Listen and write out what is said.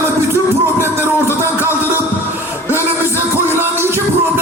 Bütün problemleri ortadan kaldırıp önümüze koyulan iki problem.